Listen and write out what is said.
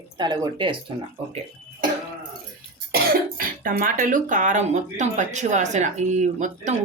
తలగొట్టి వేస్తున్నా. ఓకే, టమాటాలు కారం మొత్తం పచ్చి వాసన ఈ మొత్తం.